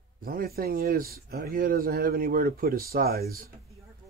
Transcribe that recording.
The only thing is, he doesn't have anywhere to put his size.